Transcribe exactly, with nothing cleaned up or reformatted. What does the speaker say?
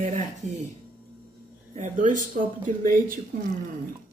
Era aqui. É dois copos de leite com.